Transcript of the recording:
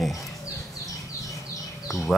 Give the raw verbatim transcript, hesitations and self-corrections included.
Dua.